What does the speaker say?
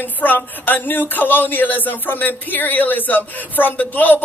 From a new colonialism, from imperialism, from the global.